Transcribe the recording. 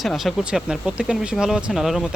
আশা করছি আপনার প্রত্যেকে অনেক বেশি ভালো আছেন। আল্লাহর রহমতে।